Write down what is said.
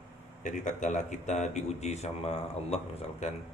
Jadi tatkala kita diuji sama Allah misalkan.